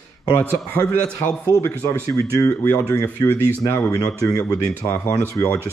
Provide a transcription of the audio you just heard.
All right, so hopefully that's helpful, because obviously we are doing a few of these now where we're not doing it with the entire harness. We are just